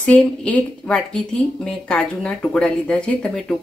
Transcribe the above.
Same એક વાટકીથી મેં કાજુના ટુકડા લીધા છે. તમે